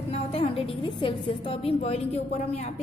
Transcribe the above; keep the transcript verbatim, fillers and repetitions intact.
कितना होता है? Hundred degree Celsius. तो अभी बॉइलिंग के ऊपर हम यहाँ पे।